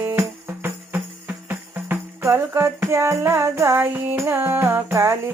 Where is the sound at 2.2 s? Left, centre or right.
Right.